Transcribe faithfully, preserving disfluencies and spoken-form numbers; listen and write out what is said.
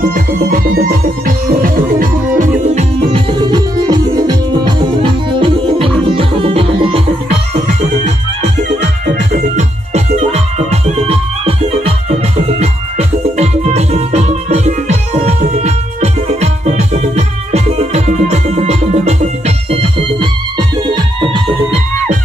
(no speech)